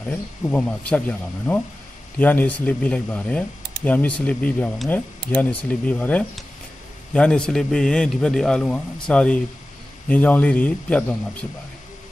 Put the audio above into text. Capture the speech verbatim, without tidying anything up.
တယ်ဥပမာဖြတ်ပြပါမယ်နော်။ဒီကနေ select ပေးလိုက်ပါတယ်။ပြန်ပြီး select ပေးပြပါမယ်။ဒီကနေ select ပေးပါတယ်။ဒီကနေ select ပေးရင်ဒီဘက်တွေအားလုံးကစာတွေမျဉ်းကြောင်းလေးတွေပြတ်သွားမှာဖြစ်ပါတယ်။